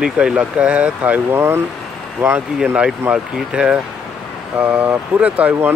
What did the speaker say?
का इलाका है ताइवान, वहाँ की ये नाइट मार्केट है। पूरे ताइवान।